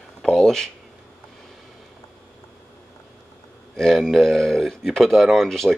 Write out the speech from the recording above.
Polish. And you put that on just like